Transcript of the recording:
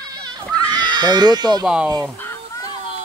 Fue bruto, bao.